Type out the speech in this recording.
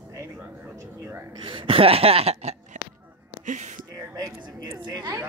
Amy, what you get? Scared me because if it gets injured,